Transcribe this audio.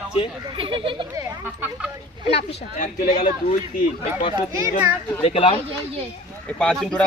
এক চলে গেল, দুই, তিন, এই পরপর তিনজন দেখলাম, এই পাঁচজন টোটাল।